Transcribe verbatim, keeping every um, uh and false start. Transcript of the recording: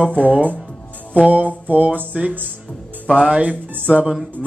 Four four four six five seven.